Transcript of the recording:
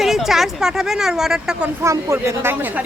Charge পাঠাবেন আর অর্ডারটা confirm করবেন। দেখেন।